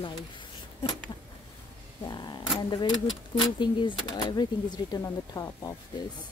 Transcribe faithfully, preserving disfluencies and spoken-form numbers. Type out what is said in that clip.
Life. Yeah, and the very good cool thing is everything is written on the top of this.